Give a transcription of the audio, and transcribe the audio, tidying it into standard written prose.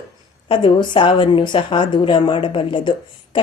ಅದು ಸಾವನ್ನು ಸಹ ದೂರ ಮಾಡಬಲ್ಲದು.